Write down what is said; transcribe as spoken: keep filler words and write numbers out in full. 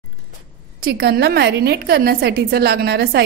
चिकनला marinate करण्यासाठीचं लागणारं साहित्य.